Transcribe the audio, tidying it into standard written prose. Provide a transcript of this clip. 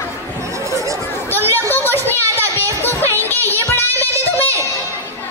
तुम लोग को कुछ नहीं आता, बेवकूफ कहेंगे। ये पढ़ाया मैंने तुम्हें।